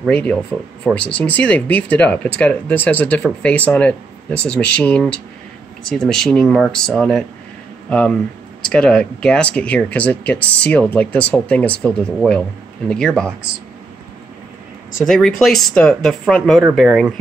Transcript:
Radial forces. You can see they've beefed it up. This has a different face on it. This is machined. You can see the machining marks on it. It's got a gasket here because it gets sealed, like this whole thing is filled with oil in the gearbox. So they replaced the front motor bearing.